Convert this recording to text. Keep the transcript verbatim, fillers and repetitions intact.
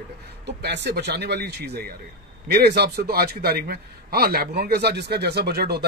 तो पैसे बचाने वाली चीज है यार ये मेरे हिसाब से तो आज की तारीख में। हाँ, लैब ग्रोन के साथ जिसका जैसा बजट होता है।